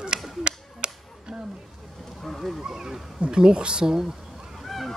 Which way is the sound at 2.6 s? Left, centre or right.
Centre.